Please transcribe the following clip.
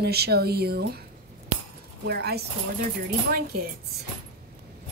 I'm going to show you where I store their dirty blankets.